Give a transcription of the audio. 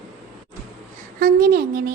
അങ്ങനെ അങ്ങനെ.